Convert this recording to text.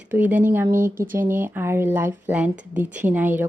তো ইদানিং আমি কিচেনে আর লাইভ প্ল্যান্ট দিচ্ছি না।